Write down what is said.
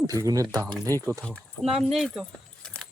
বেগুনের দাম নেই কোথাও। নাম নেই তো।